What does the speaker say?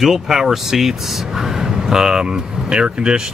Dual power seats, air conditioning.